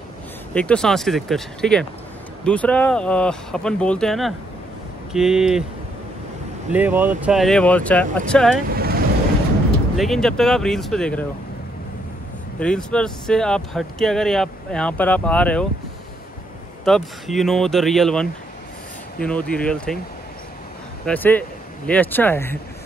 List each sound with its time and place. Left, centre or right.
0.6 s speech: centre
6.7 s speech: centre
8.6 s vehicle: right
9.9 s speech: centre
12.5 s speech: centre
16.8 s speech: centre
21.0 s speech: centre